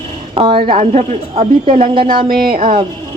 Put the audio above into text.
और आंध्र, अभी तेलंगाना में।